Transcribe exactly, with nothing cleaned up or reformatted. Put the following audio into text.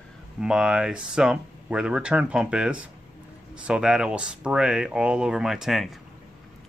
my sump where the return pump is so that it will spray all over my tank.